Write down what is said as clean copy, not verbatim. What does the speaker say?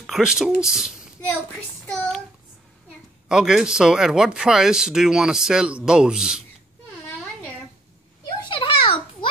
Crystals? Little crystals. Yeah. Okay, so at what price do you want to sell those? I wonder. You should help.